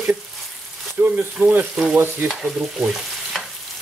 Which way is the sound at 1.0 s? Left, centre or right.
Right.